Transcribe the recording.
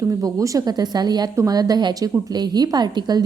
तुम्ही बघू शकत असाल, यात तुम्हाला दह्याचे कुठलेही पार्टिकल.